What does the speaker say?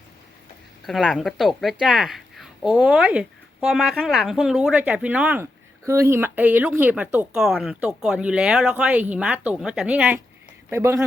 ข้างหลังก็ตกแล้วจ้า โอ้ย พอมาข้างหลังเพิ่งรู้เลยจ้ะพี่น้อง คือหิมะไอ้ลูกเห็บมาตกก่อน ตกก่อนอยู่แล้ว แล้วค่อยหิมะตกเนาะจ้ะนี่ไง ไปเบิ้งข้าง